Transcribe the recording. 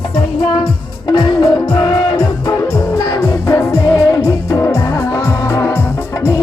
యేసయ్యా, నన్ను కోరుకున్న నిజ స్నేహితుడా.